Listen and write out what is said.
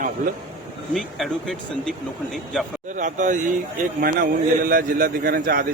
आपलं? मी ॲडव्होकेट संदीप लोखंडे, जाफर. तर आता ही एक महिना होऊन गेलेला आहे जिल्हाधिकाऱ्यांच्या आदेश.